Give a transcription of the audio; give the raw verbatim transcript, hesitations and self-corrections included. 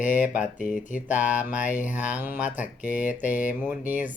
ปฏิทิตาไมหังมัทเกเตมุนิ